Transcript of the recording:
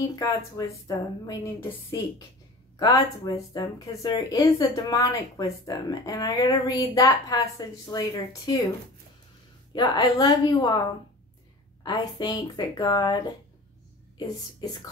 God's wisdom. We need to seek God's wisdom because there is a demonic wisdom. And I'm going to read that passage later too. Yeah, I love you all. I think that God is